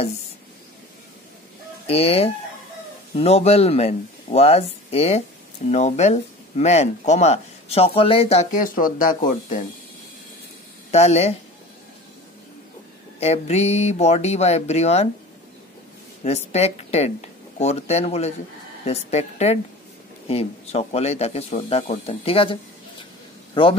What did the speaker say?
A nobleman, was a noble man, comma, সকলেই তাকে শ্রদ্ধা করতেন। তাহলে এভরিবডি বা এভরিওয়ান রেসপেক্টেড, করতেন বলেছে, রেসপেক্টেড হিম, সকলেই তাকে শ্রদ্ধা করতেন, ঠিক আছে।